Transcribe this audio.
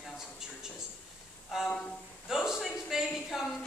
Council of Churches. Those things may become